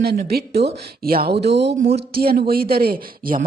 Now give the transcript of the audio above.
ಬಿಟ್ಟು ಯಾವುದೋ ಮೂರ್ತಿಯನ್ನು ಒಯ್ದರೆ ಯಮ.